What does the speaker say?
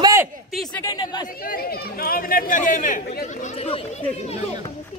30 second है बस। 9 minute का गेम है।